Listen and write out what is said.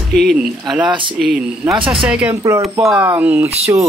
Inn, Alas Inn. Nasa second floor po ang shoot.